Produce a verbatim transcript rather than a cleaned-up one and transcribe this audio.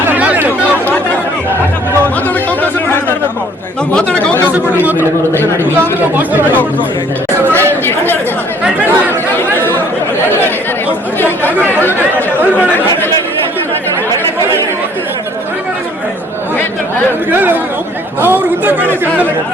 ಮಾತಾಡಕ್ಕೆ ಅವಕಾಶ ಬಿಡಿ. ನಾವು ಮಾತಾಡಕ್ಕೆ ಅವಕಾಶ ಕೊಟ್ಟರೆ ಮಾತ್ರ, ಇಲ್ಲ ಅಂದ್ರೆ ನಾವು ಭಾಷಣ. ನಾವು ಅವ್ರಿಗೆ ಉತ್ತರ ಕೊಡಿ.